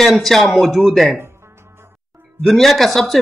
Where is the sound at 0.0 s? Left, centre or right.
Centre.